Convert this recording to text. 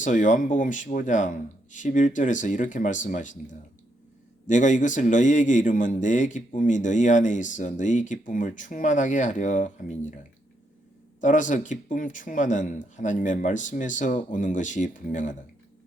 요한복음 15장 11절에서 이렇게 말씀하신다. 내가 이것을 너희에게 이름은 내 기쁨이 너희 안에 있어 너희 기쁨을 충만하게 하려 함이니라. 따라서 기쁨 충만은 하나님의 말씀에서 오는 것이 분명하다.